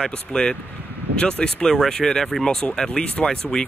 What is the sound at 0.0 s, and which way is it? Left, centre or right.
Speech, centre.